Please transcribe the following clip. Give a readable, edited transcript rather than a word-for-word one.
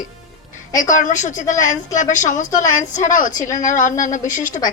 এই কর্মসূচিতে লায়ন্স ক্লাবের সমস্ত লায়ন্স ছাড়াও ছিলেন আর অন্যান্য বিশিষ্ট।